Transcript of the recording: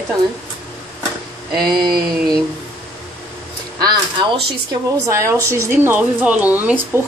Né? A OX que eu vou usar é a OX de 9 volumes, por